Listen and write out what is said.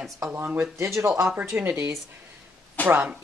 Along with digital opportunities from